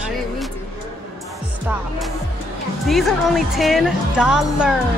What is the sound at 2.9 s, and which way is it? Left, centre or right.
A woman's voice, centre.